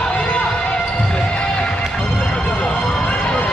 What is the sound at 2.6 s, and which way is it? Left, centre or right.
Emergency vehicle, left.